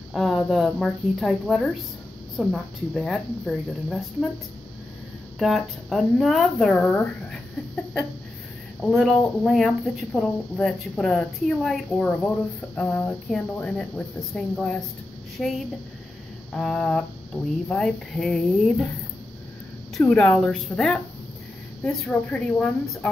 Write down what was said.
The marquee type letters, so not too bad. Very good investment. Got another little lamp that you put a tea light or a votive candle in it with the stained glass shade. I believe I paid $2 for that. This real pretty ones.